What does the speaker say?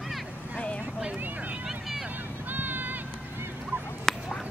I am always.